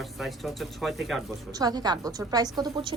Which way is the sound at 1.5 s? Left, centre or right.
Centre.